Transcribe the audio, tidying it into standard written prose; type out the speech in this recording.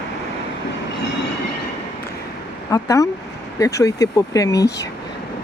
А там, якщо йти по прямій,